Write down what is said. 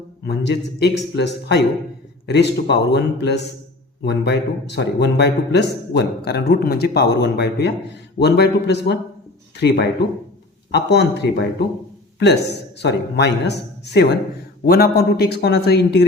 म्हणजेच x plus five raise to power one plus one by two, sorry, one by two plus one, कारण root म्हणजे power one by two. या one by two plus one, three by two upon three by two plus, sorry, minus seven. One upon root x कोणाचं integration?